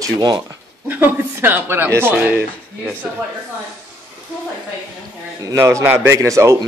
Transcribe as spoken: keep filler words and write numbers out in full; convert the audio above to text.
You want. No, it's not what I want. Yes, it is. Yes, it is. You still want your fine. It smells like bacon in here. No, it's not bacon. It's oatmeal.